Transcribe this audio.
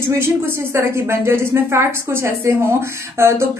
Situation कुछ इस तरह की बन जाए जिसमें फैक्ट्स कुछ ऐसे हों, तो।